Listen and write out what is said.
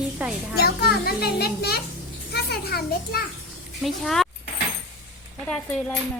ใส่ถ่าน เดี๋ยวก่อนมันเป็นเม็ดเม็ดๆถ้าใส่ถ่านเม็ดล่ะ ไม่ใช่ ป้าดาซื้ออะไรมา